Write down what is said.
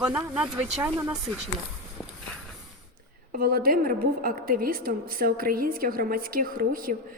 Вона надзвичайно насичена. Володимир був активістом всеукраїнських громадських рухів.